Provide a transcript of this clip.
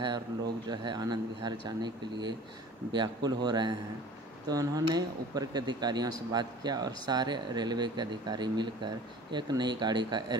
और लोग जो है आनंद विहार जाने के लिए व्याकुल हो रहे हैं। तो उन्होंने ऊपर के अधिकारियों से बात किया और सारे रेलवे के अधिकारी मिलकर एक नई गाड़ी का।